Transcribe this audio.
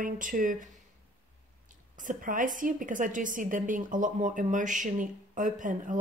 To surprise you, because I do see them being a lot more emotionally open, a